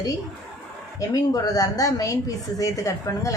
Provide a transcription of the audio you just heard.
Hemming போடுறதா இருந்தால் main fees சேர்த்து கட் பண்ணுங்கள்.